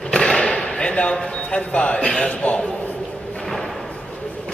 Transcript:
Hand out 10-5, match ball.